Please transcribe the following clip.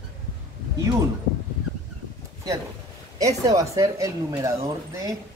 Y 1, ¿cierto? Ese va a ser el numerador de